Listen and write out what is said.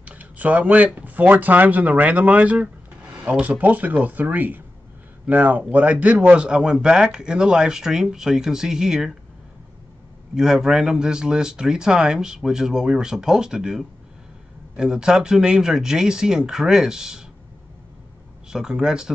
So I went 4 times in the randomizer. I was supposed to go 3. Now, what I did was I went back in the live stream, so you can see here, you have randomed this list 3 times, which is what we were supposed to do. And the top 2 names are JC and Chris. So congrats to